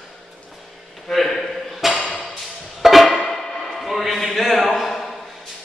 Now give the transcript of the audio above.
All right. What we're gonna do now